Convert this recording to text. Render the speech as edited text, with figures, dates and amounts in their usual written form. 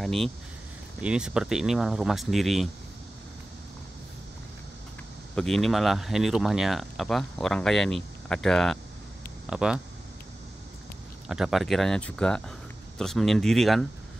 Ini seperti ini malah rumah sendiri. Begini malah ini rumahnya apa orang kaya nih. Ada apa? Ada parkirannya juga. Terus menyendiri kan.